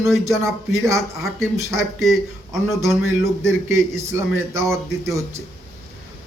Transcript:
জনাব ফিরহাদ হাকিম সাহেবকে অন্য ধর্মের লোকদেরকে ইসলামে দাওয়াত দিতে হচ্ছে।